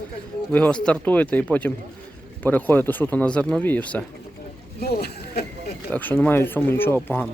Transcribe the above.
Ви його стартуєте і потім переходите суто на зернові і все. Так що немає в цьому нічого поганого.